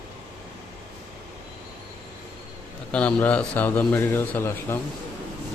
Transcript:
এখন আমরা southern medical চলে আসলাম।